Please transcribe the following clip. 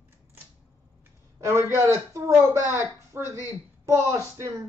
And we've got a throwback for the Boston